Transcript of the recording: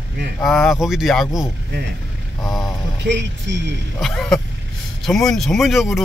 네. 아, 거기도 야구. 네. 아. KT. 전문적으로.